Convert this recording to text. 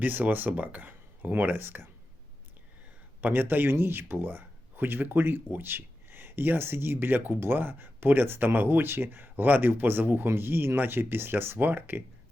Бісова собака. Гумореска. Пам'ятаю, ніч була, хоч виколюй очі. Я сидів біля кубла, поряд з тамагочі, гладив поза вухом їй, наче після сварки.